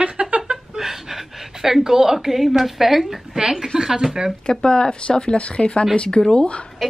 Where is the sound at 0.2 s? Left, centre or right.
Right.